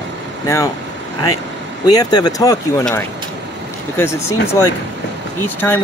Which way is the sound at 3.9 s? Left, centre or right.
Centre.